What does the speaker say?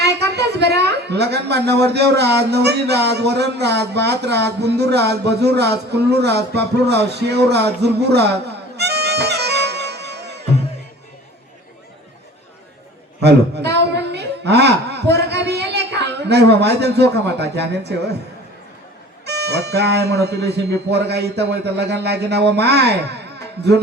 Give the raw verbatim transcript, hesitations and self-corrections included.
काय करतेस बरं? लगन मा नवरदेव राज, नवरी राज, वरण राज, भात राज, बुंदूर राज, बजूर राज, कुल्लू राज, पापडू राज, शेव राज, जुलबू राज. हॅलो. का हो मम्मी? हा. पोरगा बी येले का? नाही हो, माहिती आहे चोखा माटा की आणि शेव व काय म्हणत तुले शिंबी पोरगा इथं वय तर लगन लागे ना व माय. जुना.